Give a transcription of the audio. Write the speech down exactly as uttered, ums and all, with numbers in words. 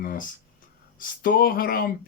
Нас сто грам.